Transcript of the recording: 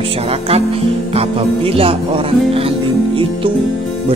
Masyarakat apabila orang alim itu.